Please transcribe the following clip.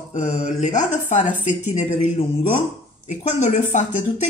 Le vado a fare a fettine per il lungo e quando le ho fatte tutte